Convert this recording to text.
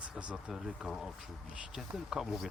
Z ezoteryką oczywiście, tylko mówię.